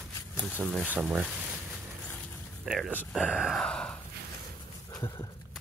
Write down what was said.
It's in there somewhere. There it is.